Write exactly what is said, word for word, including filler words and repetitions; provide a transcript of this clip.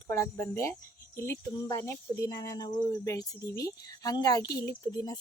ಕಿತ್ಕೊಳಕ್ಕೆ ಬಂದೆ. ಇಲ್ಲಿ ತುಂಬಾ ಪುದೀನಾನ ನಾವು ಬೆಳೆಸಿದ್ದೀವಿ. ಹಾಗಾಗಿ ಇಲ್ಲಿ ಪುದೀನ.